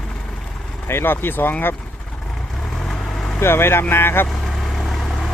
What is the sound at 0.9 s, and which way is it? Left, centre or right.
Speech, left.